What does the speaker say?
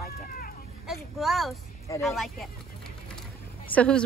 Like it. It's gross. I like it. So who's